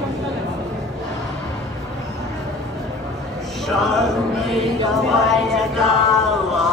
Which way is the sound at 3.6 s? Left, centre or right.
Centre.